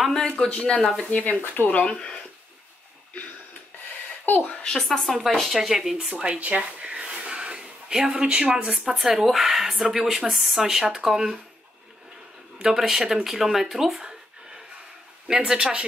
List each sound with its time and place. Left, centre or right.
0.2 s speech: centre
1.1 s speech: left
1.9 s speech: centre
4.3 s speech: left
4.7 s speech: centre
5.9 s speech: centre
6.4 s a sound: right
8.9 s speech: centre
12.6 s speech: centre
15.2 s speech: centre